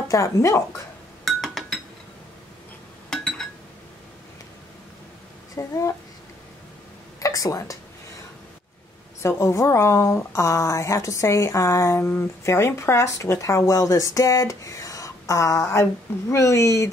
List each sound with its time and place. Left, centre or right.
0.1 s speech: left
1.2 s clink: centre
3.1 s a sound: centre
5.6 s speech: left
7.2 s a sound: left
9.4 s speech: left